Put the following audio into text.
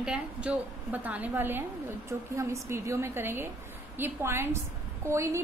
हैं जो बताने वाले हैं, जो कि हम इस वीडियो में करेंगे। ये पॉइंट्स कोई नहीं।